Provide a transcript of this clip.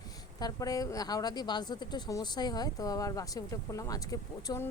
তারপরে হাওড়া দিয়ে বাস ধরতে একটু সমস্যাই হয়, তো আবার বাসে উঠে পড়লাম। আজকে প্রচণ্ড।